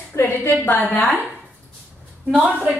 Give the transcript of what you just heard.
Credited by bank, not.